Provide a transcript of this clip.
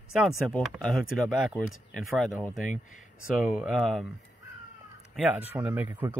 Sounds simple. I hooked it up backwards and fried the whole thing. So yeah, I just wanted to make a quick